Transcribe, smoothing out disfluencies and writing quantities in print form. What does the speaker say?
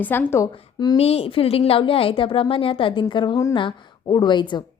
सांगतो, मी फिल्डिंग लावली आहे त्याप्रमाणे आता दिनकर भाऊंना उडवायचं.